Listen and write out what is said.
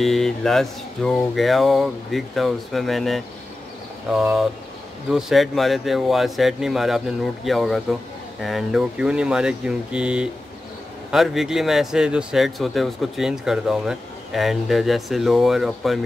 Last जो गया वो वीक था उसमें मैंने जो सेट मारे थे वो आज सेट नहीं मारे, आपने नोट किया होगा तो। एंड वो क्यों नहीं मारे, क्योंकि हर वीकली मैं ऐसे जो सेट्स होते हैं उसको चेंज करता हूँ मैं। एंड जैसे लोअर अपर।